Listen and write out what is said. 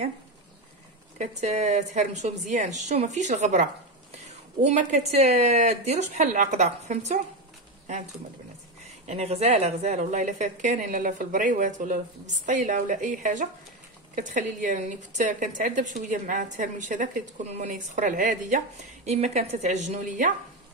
كتهرمشوا مزيان، شتو ما فيش الغبرة وما كتديروش بحال العقدة، فهمتوا؟ ها أنتم البنات، يعني غزاله غزاله والله الا فيها كاين ولا في البريوات ولا في البسطيله ولا اي حاجة كتخلي لي، يعني كنت كنتعذب شوية مع التهرميش هذا، كتكون المونيكس أخرى العادية اما كانت تتعجنوا ليا.